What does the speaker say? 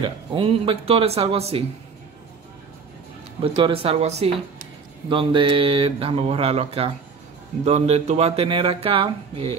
Mira, un vector es algo así. Un vector es algo así, donde, déjame borrarlo acá, donde tú vas a tener acá,